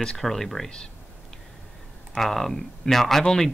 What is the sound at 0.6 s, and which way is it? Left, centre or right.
Speech, centre.